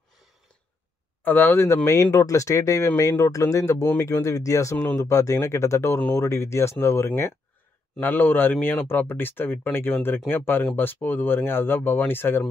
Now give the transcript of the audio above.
அதாவது இந்த மெயின் ரோட்டில், state highway main ரோட்லேருந்து இந்த பூமிக்கு வந்து வித்தியாசம்னு வந்து பார்த்தீங்கன்னா கிட்டத்தட்ட ஒரு 100 அடி வித்தியாசம் தான் வருங்க. நல்ல ஒரு அருமையான ப்ராப்பர்ட்டிஸ் தான் விற்பனைக்கு வந்திருக்குங்க. பாருங்கள், பஸ் போகுது வருங்க. அதுதான் பவானி சாகர்.